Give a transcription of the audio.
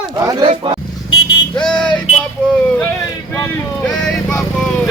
Jai Bapu, Jai Bapu.